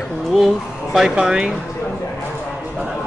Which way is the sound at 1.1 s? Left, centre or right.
Centre.